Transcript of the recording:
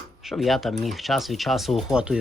Щоб я там міг час від часу охотою.